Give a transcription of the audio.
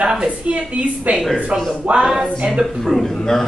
Thou hast hid these things from the wise and the prudent.